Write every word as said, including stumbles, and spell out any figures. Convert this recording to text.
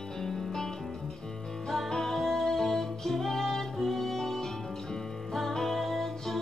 I can't be. I just.